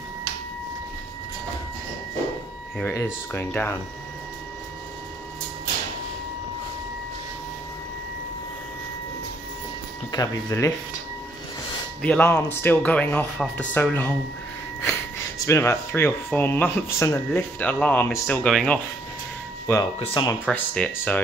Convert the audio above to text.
Here it is, going down. I can't believe the lift. The alarm's still going off after so long. It's been about 3 or 4 months and the lift alarm is still going off. Well, because someone pressed it, so.